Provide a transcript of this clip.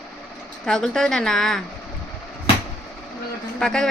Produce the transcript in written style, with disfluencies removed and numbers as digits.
తగులుతుంది నాన్న, పక్కకు.